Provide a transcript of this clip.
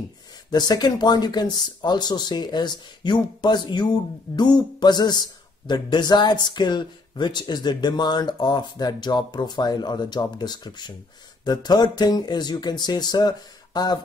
The second point you can also say is you do possess the desired skill, which is the demand of that job profile or the job description. The third thing is you can say, sir, I've